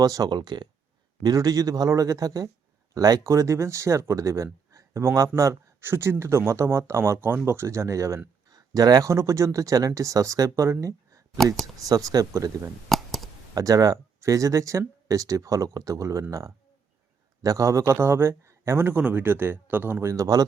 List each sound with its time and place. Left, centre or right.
0.0 s speech: right
1.2 s speech: right
8.4 s a sound: right
9.0 s speech: right
12.9 s clicking: centre
13.5 s speech: right
17.4 s speech: right